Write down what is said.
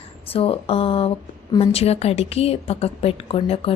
So మంచిగా కడిగి పక్కకు పెట్టుకోండి. ఒక